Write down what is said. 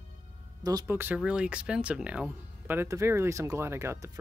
Those books are really expensive now, but at the very least I'm glad I got the